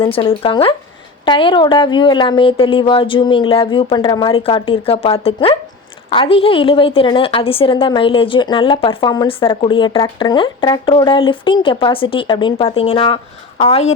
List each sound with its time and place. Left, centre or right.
0.0 s a woman's voice: centre